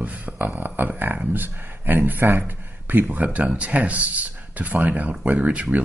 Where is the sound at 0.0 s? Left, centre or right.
Right.